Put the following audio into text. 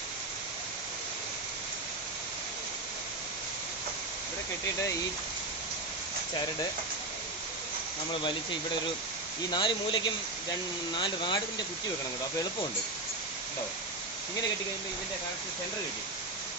ഇവിടെ കെട്ടിയിട്ട് ഈ ചരട് നമ്മൾ വലിച്ച് ഇവിടെ ഒരു ഈ നാല് മൂലയ്ക്കും നാല് റാഡിന്റെ കുറ്റി വെക്കണം കേട്ടോ. അപ്പോൾ എളുപ്പമുണ്ട് കേട്ടോ. ഇങ്ങനെ കെട്ടി കഴിയുമ്പോൾ ഇതിന്റെ കറക്റ്റ് സെൻറ്റർ കിട്ടി.